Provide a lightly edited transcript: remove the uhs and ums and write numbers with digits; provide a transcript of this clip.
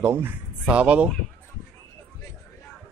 Sábado.